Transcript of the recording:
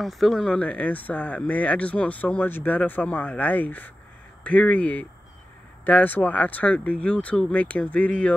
I'm feeling on the inside, man. I just want so much better for my life. Period. That's why I turned to YouTube making videos.